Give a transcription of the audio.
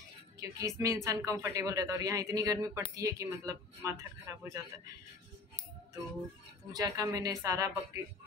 क्योंकि इसमें इंसान कंफर्टेबल रहता है और यहाँ इतनी गर्मी पड़ती है कि मतलब माथा ख़राब हो जाता है। तो पूजा का मैंने सारा बकेट।